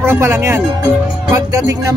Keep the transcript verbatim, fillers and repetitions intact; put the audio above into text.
Pa lang yan. Pagdating na